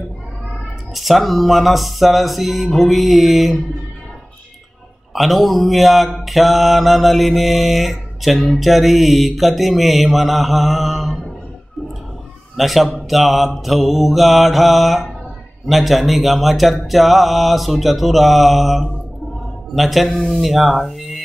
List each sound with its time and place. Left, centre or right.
0.9 s speech: centre
5.1 s speech: centre
12.5 s speech: centre